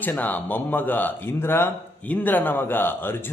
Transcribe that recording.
ಮೊಮ್ಮಗ ಇಂದ್ರ, ಇಂದ್ರನ ಮಗ ಅರ್ಜುನ.